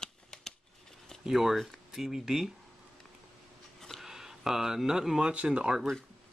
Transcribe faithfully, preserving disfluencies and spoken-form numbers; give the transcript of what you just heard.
Your D V D. Uh, not much in the artwork.